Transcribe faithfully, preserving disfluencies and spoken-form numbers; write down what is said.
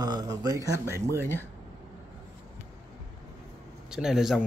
vê hát bảy mươi nhé. Chỗ này là dòng.